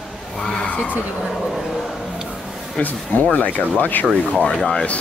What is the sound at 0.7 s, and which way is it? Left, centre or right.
Speech, left.